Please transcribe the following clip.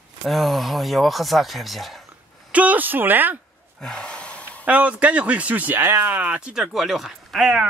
哎呦，腰我可咋开不起来？这输了。哎呦，赶紧回去休息。哎呀，这点给我留下。哎呀。